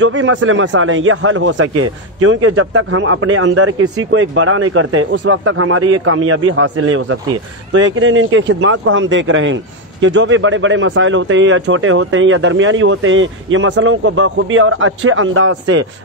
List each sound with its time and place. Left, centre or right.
0.0 s a man's voice: right